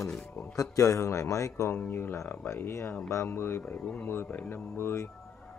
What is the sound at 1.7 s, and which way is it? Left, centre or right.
Speech, left.